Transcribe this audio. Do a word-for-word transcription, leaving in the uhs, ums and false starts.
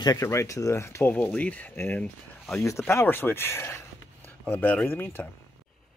Connect it right to the twelve volt lead, and I'll use the power switch on the battery in the meantime.